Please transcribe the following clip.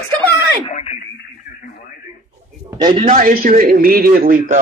Come on! They did not issue it immediately, though.